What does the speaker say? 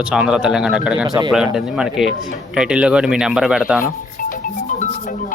ఆంధ్ర, తెలంగాణ ఎక్కడికైనా సప్లై ఉంటుంది. మనకి టైటిల్లో కూడా మీ నెంబర్ పెడతాను.